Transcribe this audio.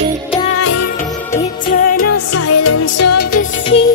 Eternal silence of the sea.